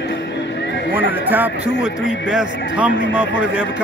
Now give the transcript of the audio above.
One of the top 2 or 3 best tumbling motherfuckers to ever come.